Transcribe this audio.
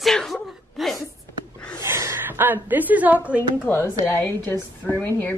So this is all clean clothes that I just threw in here.